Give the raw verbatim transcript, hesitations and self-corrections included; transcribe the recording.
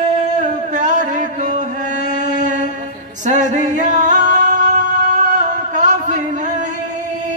प्यार को है सदियाँ काफी नहीं।